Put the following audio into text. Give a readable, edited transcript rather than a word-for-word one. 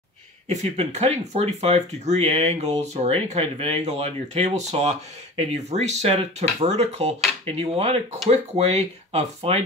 If you've been cutting 45-degree angles or any kind of angle on your table saw and you've reset it to vertical and you want a quick way of finding